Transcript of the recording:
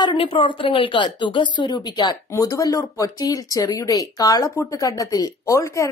കാരുണ്യ പ്രവർത്തനങ്ങൾക്ക് തുക സ്വരൂപിക്കാൻ മുതുവല്ലൂർ പൊറ്റയിൽ ചെറിയുടെ കാളപൂട്ട് കണ്ടത്തിൽ ഓൾ കേരള.